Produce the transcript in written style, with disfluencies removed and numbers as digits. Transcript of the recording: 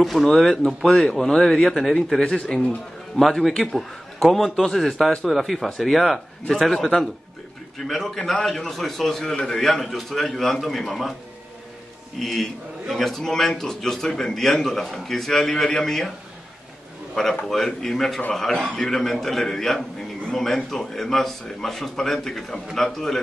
Grupo no puede o no debería tener intereses en más de un equipo. ¿Cómo entonces está esto de la FIFA? ¿Se está respetando? Primero que nada, yo no soy socio del Herediano, yo estoy ayudando a mi mamá. Y en estos momentos yo estoy vendiendo la franquicia de Liberia mía para poder irme a trabajar libremente al Herediano. En ningún momento es más transparente que el campeonato del